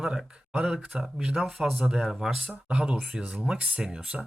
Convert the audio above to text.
Aralıkta birden fazla değer varsa, daha doğrusu yazılmak isteniyorsa.